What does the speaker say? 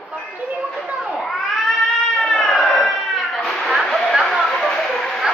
君も来たの。